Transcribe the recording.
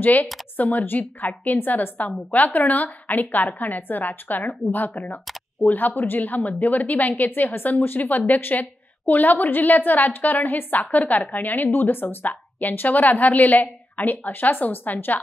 म्हणजे समरजित घाटगेंचा रस्ता मोकळा करणं आणि कारखान्याचं राजकारण उभा करणं. कोल्हापूर जिल्हा मध्यवर्ती बँकेचे हसन मुश्रीफ अध्यक्ष आहेत. कोल्हापूर जिल्ह्याचं राजकारण हे साखर कारखाने आणि दूध संस्था यांच्यावर आधारलेलं आहे आणि अशा संस्थांच्या